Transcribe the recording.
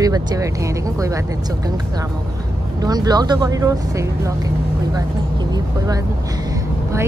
भी बच्चे बैठे हैं, लेकिन कोई बात नहीं, it's okay, उनका काम होगा। Don't block the corridor, फिर ब्लॉक है, कोई बात नहीं, ये भी कोई बात नहीं भाई।